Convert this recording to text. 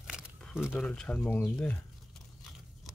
풀들을 잘 먹는데.